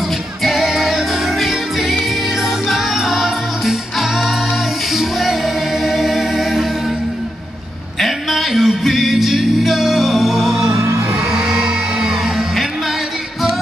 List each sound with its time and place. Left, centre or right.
0.4 s music: centre
5.9 s choir: centre
8.0 s music: centre
10.8 s music: right
11.3 s music: centre